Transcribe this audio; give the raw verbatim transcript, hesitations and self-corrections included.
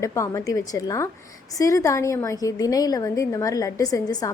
அடுப்பை அமர்த்தி வச்சிடலாம். சிறு தானியமாகிய தினையில் வந்து இந்த மாதிரி லட்டு செஞ்சு சாப்பிட்டா.